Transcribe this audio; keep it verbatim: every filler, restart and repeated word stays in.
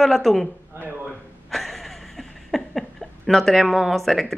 El atún. Ahí voy. No tenemos electricidad.